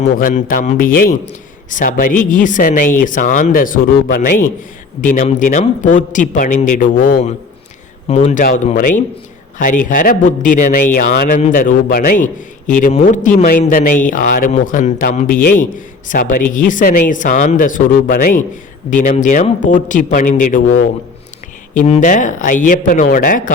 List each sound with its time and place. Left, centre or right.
0.0 s a man's voice: left
21.8 s a man's voice: left